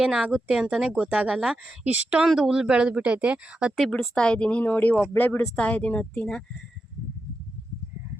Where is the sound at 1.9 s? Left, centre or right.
Right.